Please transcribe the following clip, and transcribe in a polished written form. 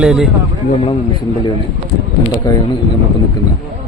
ഇത് നമ്മളെ മുസ്ലിം പള്ളിയാണ്, മുണ്ടക്കായാണ് നമ്മളിപ്പോൾ നിൽക്കുന്നത്.